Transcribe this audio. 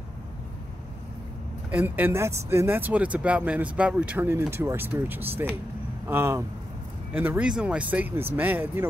And that's what it's about, man. It's about returning into our spiritual state. And the reason why Satan is mad,